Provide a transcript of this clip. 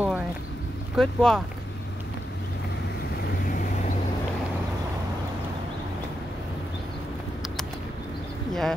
Boy. Good walk. Yeah.